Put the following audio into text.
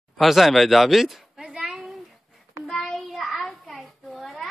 Waar zijn wij, David? We zijn bij de uitkijktoren.